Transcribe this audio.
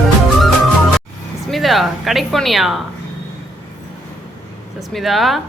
சஸ்மிதா, கடைக்கு போனியா? சஸ்மிதா.